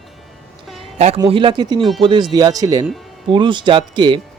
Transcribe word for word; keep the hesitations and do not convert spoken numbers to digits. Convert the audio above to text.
এক মহিলাকে তিনি উপদেশ দিয়াছিলেন, পুরুষ জাতকে।